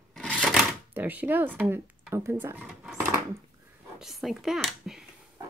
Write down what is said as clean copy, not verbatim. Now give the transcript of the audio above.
There she goes, and it opens up. So just like that.